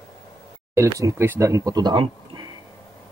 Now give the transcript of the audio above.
Let's increase the input to the amp.